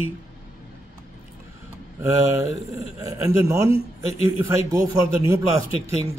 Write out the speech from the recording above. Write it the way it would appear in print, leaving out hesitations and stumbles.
And the if I go for the neoplastic thing,